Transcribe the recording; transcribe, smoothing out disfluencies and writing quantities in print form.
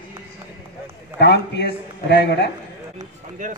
Town PS Rayagada.